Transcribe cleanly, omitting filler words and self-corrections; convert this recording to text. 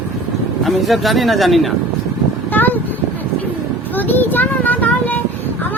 আমি হিসাব জানি না, জানি না। তাহলে যদি জানো না, তাহলে।